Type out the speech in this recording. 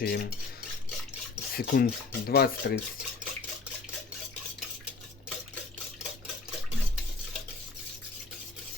Секунд 20-30.